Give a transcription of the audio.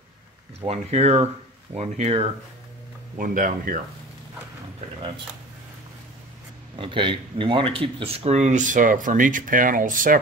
There's one here, one here, one down here. Okay, that's okay. You want to keep the screws from each panel separate.